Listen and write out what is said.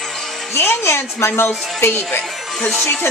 Yanyan's my most favorite because she can